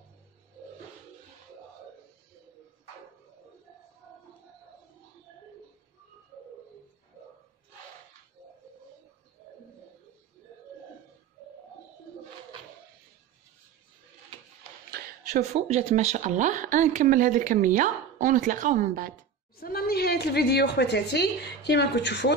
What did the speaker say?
شوفوا جات ما شاء الله. أنا نكمل هذه الكمية ونتلاقاو من بعد. وصلنا لنهاية الفيديو خواتاتي، كيما كنتوا تشوفوا.